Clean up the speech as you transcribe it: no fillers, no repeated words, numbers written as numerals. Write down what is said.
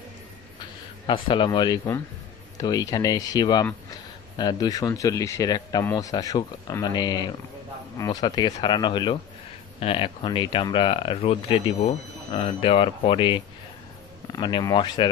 আসসালামু আলাইকুম। তো এইখানে শিবাম 239-এর একটা মোচা মানে মোচা থেকে ছাড়ানো হলো। এখন এটা আমরা রোদ্রে দিব, দেওয়ার পরে মানে ময়শ্চার।